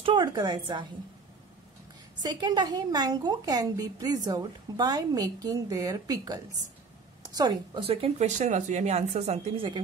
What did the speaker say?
Stored करायचं आहे. Second आहे, mango can be preserved by making their pickles. Sorry, second question वाचूया, me answer सांगते, मी second.